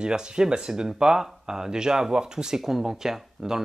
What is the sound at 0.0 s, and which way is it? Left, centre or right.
Speech, centre.